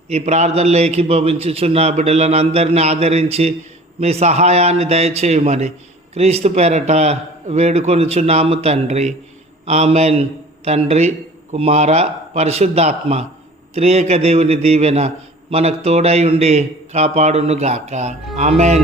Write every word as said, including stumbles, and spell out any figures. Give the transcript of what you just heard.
ఈ ప్రార్థనలో ఏకీభవించుచున్న బిడ్డలను అందరినీ ఆదరించి మీ సహాయాన్ని దయచేయమని క్రీస్తు పేరట వేడుకొనుచున్నాము తండ్రి, ఆమెన్. తండ్రి, కుమార, పరిశుద్ధాత్మ త్రియేక దేవుని దీవెన మనకు తోడై ఉండి కాపాడునుగాక. ఆమెన్.